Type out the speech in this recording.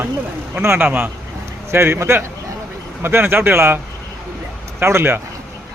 ஒன்றும் வேண்டாமா? சரி, மத்தியானம் சாப்பிட்டீங்களா? சாப்பிடலையா?